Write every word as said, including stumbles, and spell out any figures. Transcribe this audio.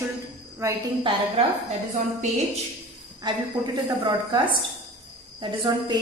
Writing paragraph, that is on page, I will put it in the broadcast, that is on page.